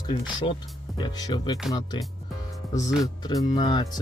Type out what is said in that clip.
Скріншот, якщо виконати з 13.